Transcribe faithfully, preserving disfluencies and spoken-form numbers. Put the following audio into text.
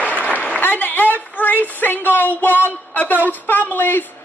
And every single one of those families.